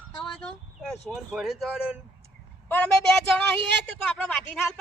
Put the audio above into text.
હોય તો. એ સોન ભરે તો. પણ અમે બે જણા છીએ તો આપણે વાટીને હાલ.